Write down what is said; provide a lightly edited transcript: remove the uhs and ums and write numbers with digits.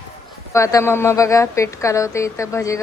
आता मम्मा बघा पीठ कालवते इथं भजे.